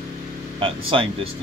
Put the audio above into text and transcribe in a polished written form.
At the same distance.